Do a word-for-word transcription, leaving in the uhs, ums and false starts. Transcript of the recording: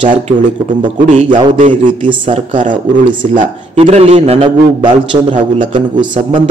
ಜಾರಕಿಹೊಳಿ ಕುಟುಂಬ ಕೂಡಿ ಯಾವುದೇ ರೀತಿ ಸರ್ಕಾರ ಉರುಳಿಸಿಲ್ಲ. ಇದರಲ್ಲಿ ನನಗೂ ಬಾಲಚಂದ್ರ ಹಾಗೂ ಲಖನ್ಗೂ ಸಂಬಂಧ.